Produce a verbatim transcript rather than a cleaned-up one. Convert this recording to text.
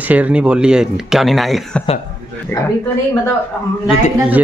शेरनी बोल रही है क्या नहीं नहाएगा। अभी तो नहीं, मतलब ये, ये।